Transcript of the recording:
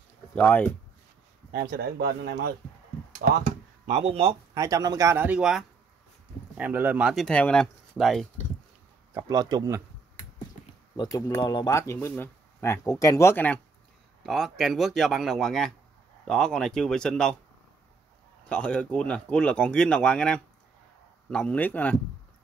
Rồi em sẽ để bên anh em ơi. Đó, mã 41 250k đã đi qua. Em lại lên mã tiếp theo anh em. Đây, cặp lo chung nè, lo chung lo bát gì không biết nữa nè, của Kenworth anh em. Đó, Kenworth do băng đàng hoàng nha. Đó, con này chưa vệ sinh đâu. Trời ơi, cool nè, cool là còn ghim đàng hoàng anh em. Nồng niết nè.